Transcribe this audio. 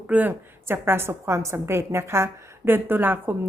เรื่องจะประสบความสำเร็จนะคะ เดือนตุลาคม